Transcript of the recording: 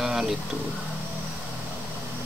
Itu.